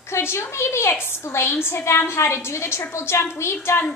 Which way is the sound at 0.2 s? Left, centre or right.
Left.